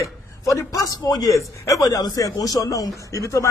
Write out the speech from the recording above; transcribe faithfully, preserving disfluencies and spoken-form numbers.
For the past four years, everybody have been saying kò ń ṣe Ọlọ́run ibi tó bá.